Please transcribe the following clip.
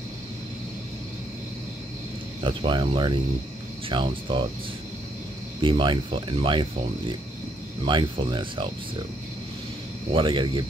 That's why I'm learning challenge thoughts. Be mindful, and mindfulness helps too. What I got to get